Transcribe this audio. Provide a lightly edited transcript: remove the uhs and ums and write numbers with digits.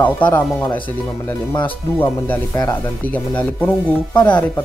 Utara mengoleksi 5 medali emas, 2 medali perak, dan 3 medali perunggu pada hari.